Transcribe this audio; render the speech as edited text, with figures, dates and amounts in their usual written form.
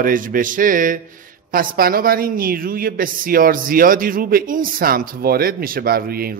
بشه، پس بنابراین نیروی بسیار زیادی رو به این سمت وارد می‌شه بر روی این.